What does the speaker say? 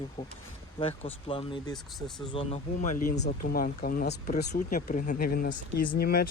Легкосплавний диск, всесезонна гума, лінза туманка у нас присутня, пригнаний він у нас із Німеччини.